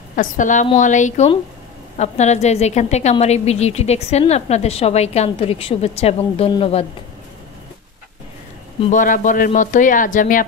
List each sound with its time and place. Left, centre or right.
0.1 s a woman's voice: left
8.9 s a man's voice: left